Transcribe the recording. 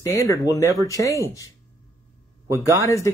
Standard will never change. What God has